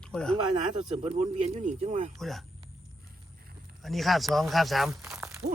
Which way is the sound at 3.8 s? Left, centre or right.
Centre.